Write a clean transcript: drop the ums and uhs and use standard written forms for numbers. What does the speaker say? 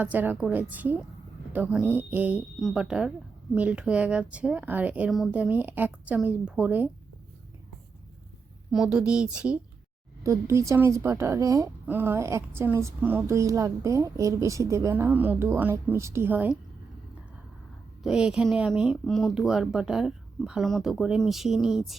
নাড়াচাড়া করেছি, তখনই এই বাটার মেল্ট হয়ে গেছে। আর এর মধ্যে আমি 1 চামচ ভরে মধু দিয়েছি। তো 2 চামচ বাটারে 1 চামচ মধুই লাগবে, এর বেশি দেবে না, মধু অনেক মিষ্টি হয়। তো এখানে আমি মধু আর বাটার ভালো মতো করে মিশিয়ে নিয়েছি।